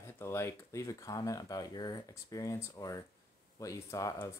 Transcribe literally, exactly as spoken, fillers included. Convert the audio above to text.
Hit the like, leave a comment about your experience or what you thought of.